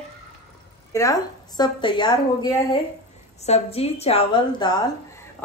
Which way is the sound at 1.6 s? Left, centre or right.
Centre.